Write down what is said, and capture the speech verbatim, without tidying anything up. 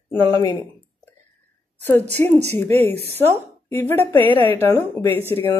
എന്നുള്ള meaning. So gym 집에 있어 ഇവിടെ പേരായിട്ടാണ് ഉപയോഗിച്ചിരിക്കുന്നത്.